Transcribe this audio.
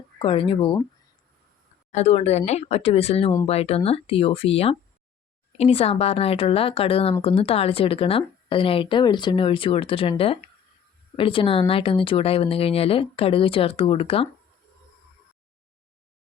കുഴഞ്ഞു പോകും. അതുകൊണ്ട് തന്നെ ഒറ്റ വിസിലിന് മുമ്പായിട്ടൊന്ന് തീ ഓഫ് ചെയ്യാം. ഇനി സാമ്പാറിനായിട്ടുള്ള കടുക് നമുക്കൊന്ന് താളിച്ചെടുക്കണം. അതിനായിട്ട് വെളിച്ചെണ്ണ ഒഴിച്ച് കൊടുത്തിട്ടുണ്ട്. വെളിച്ചെണ്ണ നന്നായിട്ടൊന്ന് ചൂടായി വന്നു കഴിഞ്ഞാൽ കടുക് ചേർത്ത് കൊടുക്കാം.